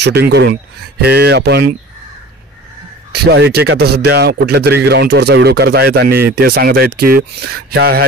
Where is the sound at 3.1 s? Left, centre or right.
Right.